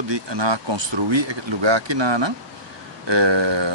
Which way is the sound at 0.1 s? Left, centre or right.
Right.